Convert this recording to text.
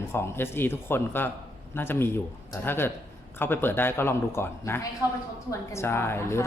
ของ SE ทุกคนก็น่าจะมีอยู่ แต่ถ้าเกิดเข้าไปเปิดได้ก็ลองดูก่อนนะ ให้เข้าไปทบทวนกัน ใช่ ก่อนนะคะ หรือ